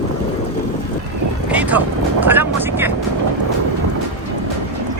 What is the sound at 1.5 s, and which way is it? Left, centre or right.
Speech, centre.